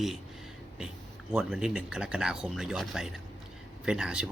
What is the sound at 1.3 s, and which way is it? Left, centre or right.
Speech, centre.